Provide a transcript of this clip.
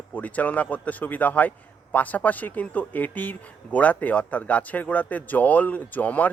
পরিচালনা করতে সুবিধা হয়। পাশাপাশি কিন্তু এটির গোড়াতে অর্থাৎ গাছের গোড়াতে জল জমার।